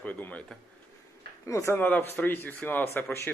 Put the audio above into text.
Ви думаєте? Ну, це треба в строительстві, треба все просчитати.